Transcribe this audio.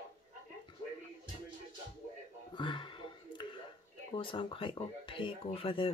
Goes on quite opaque over the